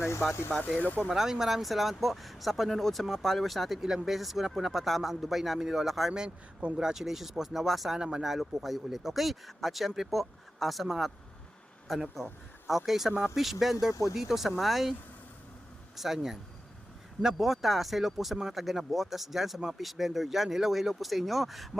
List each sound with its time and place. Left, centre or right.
0.0 s speech: left
0.6 s speech: left
1.0 s speech: centre
6.1 s speech: centre
7.9 s speech: centre
8.2 s speech: centre
12.1 s speech: centre
16.0 s speech: centre